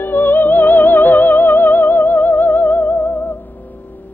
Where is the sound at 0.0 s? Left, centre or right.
Left.